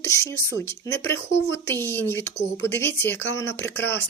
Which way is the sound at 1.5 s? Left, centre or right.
Centre.